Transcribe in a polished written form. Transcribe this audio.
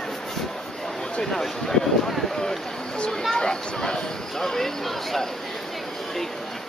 Sort of traps around.